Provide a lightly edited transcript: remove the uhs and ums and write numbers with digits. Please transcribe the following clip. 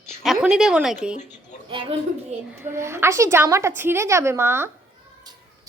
এখনই দেবো নাকি? এখন কি এডিট করবে? আসি, জামাটা ছিঁড়ে যাবে মা।